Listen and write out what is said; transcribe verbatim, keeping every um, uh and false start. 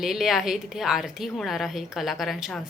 आलेले आहे. तिथे आरती होणार आहे कलाकारांच्या.